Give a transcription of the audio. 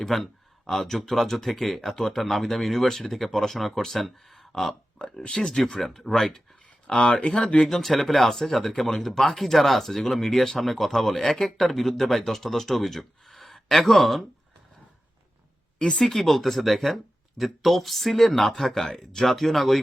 Even যুক্তরাজ্য থেকে এত একটা নামি দামি ইউনিভার্সিটি থেকে পড়াশোনা করছেন, she is different, right? আর এখানে দুই একজন ছেলেপেলে আছে যাদেরকে মনে, কিন্তু বাকি যারা আছে যেগুলো মিডিয়ার সামনে কথা বলে, এক একটার বিরুদ্ধে ভাই 10টা 10টা অভিযোগ। এখন ইসি কি বলতেছে দেখেন, যে তফসিলে না থাকায় জাতীয় নাগরিক।